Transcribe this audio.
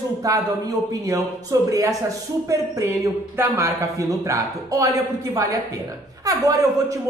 Resultado, a minha opinião sobre essa super premium da marca Fino Trato. Olha, porque vale a pena. Agora eu vou te